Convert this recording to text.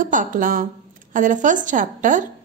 பார்க்கலாம். அதில் first chapter.